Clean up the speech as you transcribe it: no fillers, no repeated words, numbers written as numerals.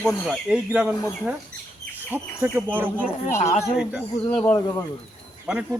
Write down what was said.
বন্ধুরা, এই গ্রামের মধ্যে সব থেকে বড় গরু কিন্তু এইটা। উপজেলার বড় গরু। মানে।